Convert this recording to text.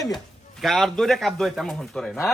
গার দইরে কাপ দইতাম মোহন তোরে না।